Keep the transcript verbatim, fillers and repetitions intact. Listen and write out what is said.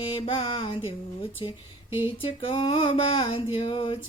બાંધ્યો છે, હિંચકો બાંધ્યો.